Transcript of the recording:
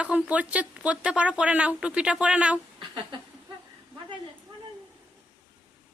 এখন পরছে, পরতে পারো, পরে নাও, টুপিটা পরে নাও।